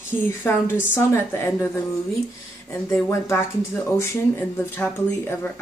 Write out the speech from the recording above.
He found his son at the end of the movie, and they went back into the ocean and lived happily ever